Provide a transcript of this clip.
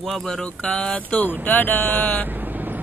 Wabarakatuh. Dadah.